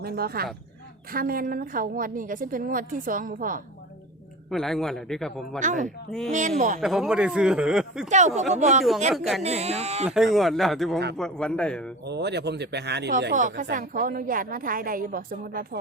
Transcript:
แม่นบ่ค่ะ ครับ ถ้าแม่นมันเข้างวดนี้ก็สิเป็นงวดที่สองบ่พ่อ เมื่อหลายงวดแล้วเดิครับผมวัน เอ้า ได้ แม่นบ่ แต่ผมบ่ได้ซื้อ เจ้าก็บ่บอก มีดวงคือกัน แอดมินแน่ เนาะ หลายงวดแล้วที่ผมวันได้ โอ้เดี๋ยวผมจะไปหาเรื่อยๆ พ่อข้าสั่งขออนุญาตมาทายได้อยู่บ่สมมุติว่าพ่อ